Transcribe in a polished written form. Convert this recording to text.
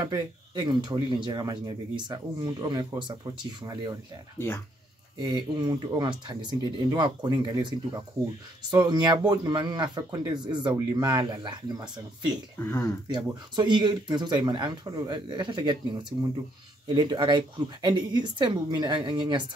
Mhlambe engimtholile njengamanje, ngiyabekisa, umuntu ongekho supportive ngaleyo ndlela. Umuntu ongasithandisi into and ongakhona ingane yesintu kakhulu. So ngiyabona noma ngingafa khona into ezizawulimala la noma sengifile. Uyabo, so ike igcina ukuthi hayi mani, angithole kahle kahle, kuyadinga ukuthi umuntu lento akayikhuluma and isithembu mina.